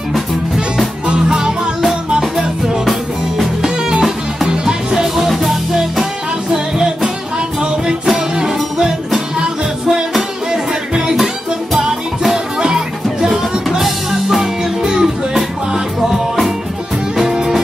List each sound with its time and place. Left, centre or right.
2.3 s music: centre
4.6 s music: centre
5.2 s music: centre
8.4 s music: right
11.8 s music: centre
12.5 s music: right
13.3 s music: centre
14.4 s music: centre
17.2 s music: centre